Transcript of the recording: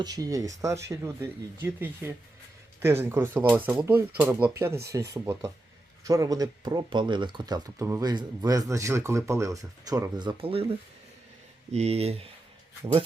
Є, і старші люди, і діти є. Тиждень користувалися водою. Вчора була п'ятниця, сьогодні субота. Вчора вони пропалили котел. Тобто ми визначили, коли палилося. Вчора вони запалили. І